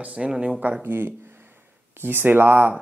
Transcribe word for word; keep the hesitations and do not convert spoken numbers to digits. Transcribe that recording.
Cena, nenhum cara que, que sei lá.